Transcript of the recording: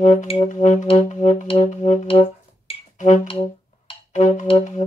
(no speech)